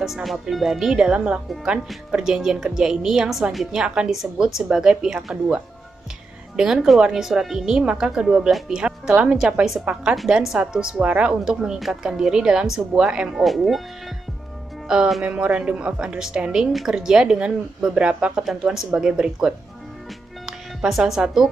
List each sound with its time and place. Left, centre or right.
0.0 s a woman's voice: centre
13.4 s speech: centre
14.9 s a woman's voice: centre